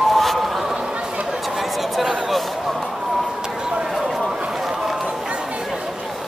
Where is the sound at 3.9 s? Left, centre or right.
Centre.